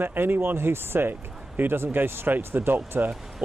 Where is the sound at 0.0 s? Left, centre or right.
Right.